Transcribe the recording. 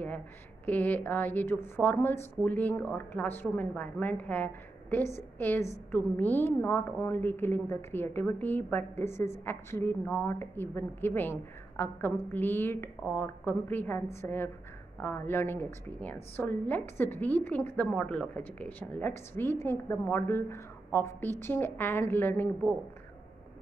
है कि ये जो formal schooling और classroom environment है, this is to me not only killing the creativity, but this is actually not even giving a complete or comprehensive learning experience. So let's rethink the model of education. Let's rethink the model of teaching and learning both.